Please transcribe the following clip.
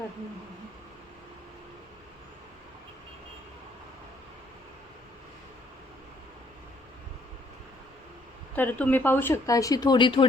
तर तुम्ही पाहू शकता अशी थोडी थोडी.